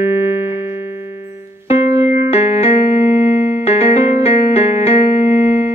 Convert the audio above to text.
(no speech)